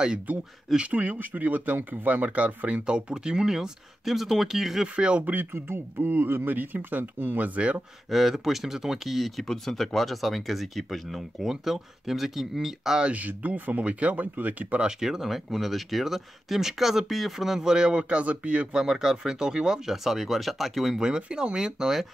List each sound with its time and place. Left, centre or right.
0.7 s speech: right; by 4.8 s centre
4.8 s speech: right
5.2 s speech: right
8.1 s speech: centre
9.4 s speech: centre
13.0 s speech: right
14.2 s speech: right
14.8 s speech: centre; by 18.8 s right
18.8 s speech: centre
19.9 s speech: centre
21.0 s speech: right